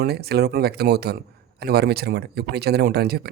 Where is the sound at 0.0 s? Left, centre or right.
Right.